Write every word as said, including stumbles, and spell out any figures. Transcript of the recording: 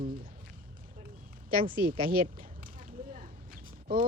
จังสี่กะเฮ็ด โอ้